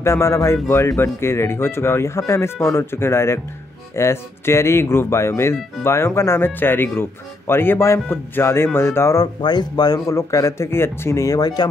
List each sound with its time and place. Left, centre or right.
0.0 s speech: left
9.1 s speech: left
10.0 s speech: left
11.2 s speech: left